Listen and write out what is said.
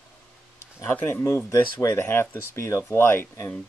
How can it move this way to half the speed of light and